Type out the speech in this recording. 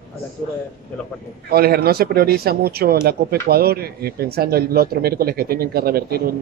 A la altura de los partidos. Olger, no se prioriza mucho la Copa Ecuador, pensando el otro miércoles que tienen que revertir un